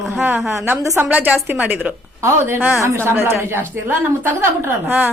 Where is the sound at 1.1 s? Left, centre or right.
Right.